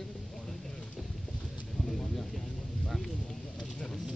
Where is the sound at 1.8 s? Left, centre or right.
Centre.